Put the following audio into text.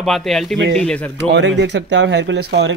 बात है, ultimate deal है सर। और एक देख सकते हैं आप हेरकुलिस का और एक।